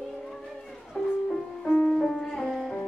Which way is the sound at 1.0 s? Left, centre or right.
Centre.